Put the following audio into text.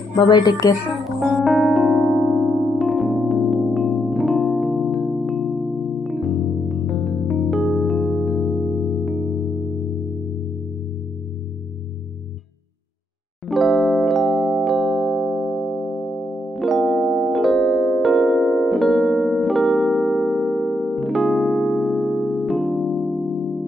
Bye, take care.